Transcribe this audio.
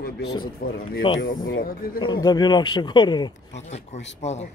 Je bilo zatvoreno, nije bilo blok. Da bi lakše gorelo. Pa tako ispada.